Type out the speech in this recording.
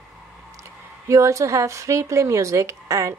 You also have free play music and